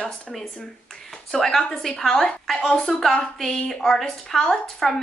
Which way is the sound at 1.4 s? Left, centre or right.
Centre.